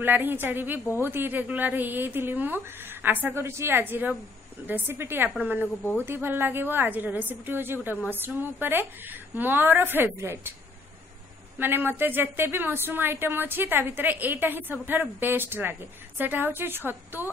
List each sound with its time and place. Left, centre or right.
0.0 s a woman's voice: right
3.4 s a woman's voice: right
11.5 s a woman's voice: right